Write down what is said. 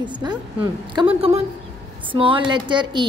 Come on, come on. Small letter E.